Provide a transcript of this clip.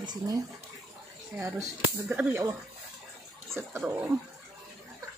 Di sini saya harus bergerak. Aduh ya Allah, setrum.